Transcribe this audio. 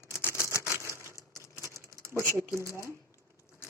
Bu şekilde.